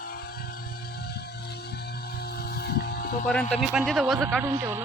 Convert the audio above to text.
तोपर्यंत मी पण तिथं वजं काढून ठेवलं.